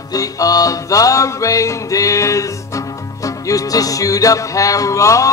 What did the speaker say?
The other reindeers used to shoot up heroin.